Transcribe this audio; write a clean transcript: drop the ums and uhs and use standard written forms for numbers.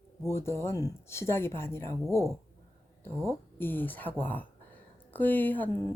뭐든 시작이 반이라고 또 이 사과 거의 한